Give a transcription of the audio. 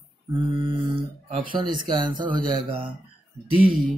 Option इसका answer हो जाएगा डी।